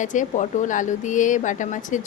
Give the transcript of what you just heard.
আছে পটল আলু দিয়ে বাটা মাছের।